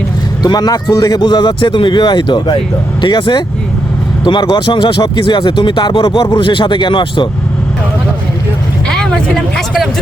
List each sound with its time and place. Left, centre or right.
0.4 s speech: left
1.2 s speech: left
6.3 s speech: left
8.9 s vehicle: centre